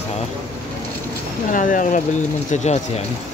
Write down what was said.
يعني هذه أغلب المنتجات يعني.